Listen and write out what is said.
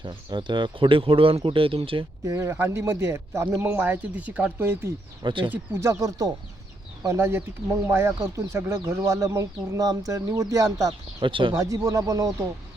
अच्छा, आता खोडे खोडवान कुठे आहे तुमचे? ते हांडीमध्ये आहेत. तर आम्ही मग मायाच्या दिवशी काढतो येते. त्याची पूजा करतो पण येते मग माया करतो आणि सगळं घरवालं मग पूर्ण आमचं निवद्य आणतात. भाजी बोना बनवतो.